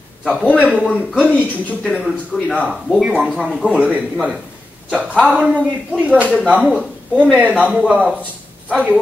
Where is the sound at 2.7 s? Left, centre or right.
Centre.